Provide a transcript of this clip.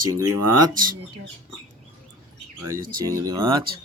চিংড়ি মাছ, এই যে চিংড়ি মাছ।